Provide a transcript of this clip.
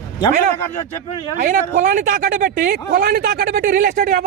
అయినా కులాన్ని తాకట్టు పెట్టి రియల్ ఎస్టేట్.